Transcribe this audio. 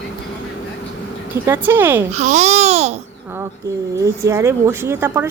ঠিক আছে? হ্যাঁ। ওকে, এই চেয়ারে বসিয়ে তারপরে।